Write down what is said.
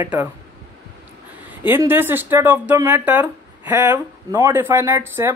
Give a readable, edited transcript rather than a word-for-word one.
Matter. In this state of the matter have no definite shape.